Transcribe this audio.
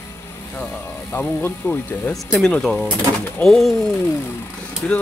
자, 남은 건 또 이제 스태미너전이겠네요. 오, 이래서.